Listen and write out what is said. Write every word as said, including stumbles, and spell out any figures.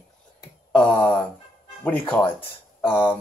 Uh, what do you call it? Um,